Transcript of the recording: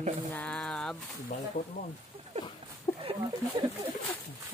Nga Ibalkot mo.